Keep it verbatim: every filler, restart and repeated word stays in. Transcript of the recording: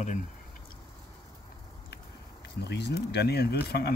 Den, das ist ein Riesen Garnelenwildfang an.